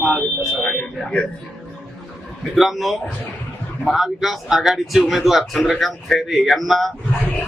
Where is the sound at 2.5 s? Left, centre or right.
Centre.